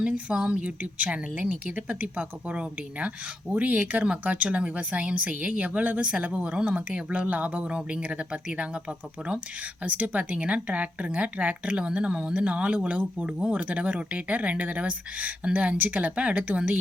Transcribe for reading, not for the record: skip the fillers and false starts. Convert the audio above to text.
Tamil form YouTube சேனலில் இன்றைக்கி எதை பற்றி பார்க்க போகிறோம் அப்படின்னா, ஒரு ஏக்கர் மக்காச்சோளம் விவசாயம் செய்ய எவ்வளவு செலவு வரும், நமக்கு எவ்வளோ லாபம் வரும் அப்படிங்கிறத பற்றி தாங்க பார்க்க போகிறோம். ஃபஸ்ட்டு பார்த்தீங்கன்னா டிராக்டருங்க. டிராக்டரில் வந்து நம்ம வந்து 4 உழவு போடுவோம். ஒரு தடவை ரொட்டேட்டர், 2 தடவை வந்து 5 கலப்பை, அடுத்து வந்து